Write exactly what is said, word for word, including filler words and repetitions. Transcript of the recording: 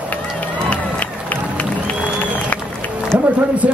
Number thirty-six.